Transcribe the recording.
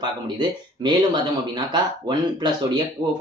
பார்க்க முடியுது. மேலும் பார்த்தோம் அப்படின்னாக்கா ஒன் பிளஸ் உடைய